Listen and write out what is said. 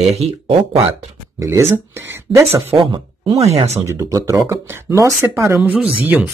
RO4, beleza? Dessa forma, uma reação de dupla troca, nós separamos os íons.